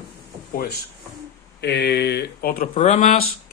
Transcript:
Pues otros programas.